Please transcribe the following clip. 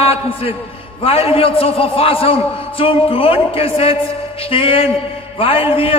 Sind, weil wir zur Verfassung, zum Grundgesetz stehen, weil wir